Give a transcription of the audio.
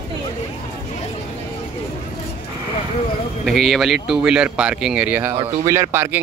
देखिए ये वाली two wheeler parking area है और two wheeler parking.